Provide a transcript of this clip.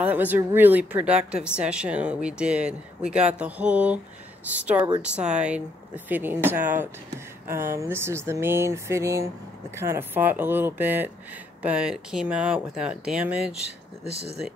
That was a really productive session that we did. We got the whole starboard side, the fittings out. This is the main fitting. It kind of fought a little bit, but it came out without damage. This is the